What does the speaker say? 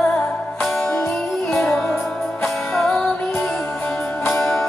Ni rohami.